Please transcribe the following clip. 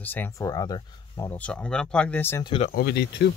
The same for other models. So I'm going to plug this into the OBD2